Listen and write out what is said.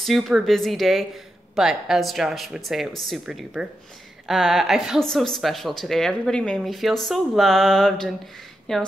Super busy day, but as Josh would say, it was super duper. I felt so special today. Everybody made me feel so loved and, you know,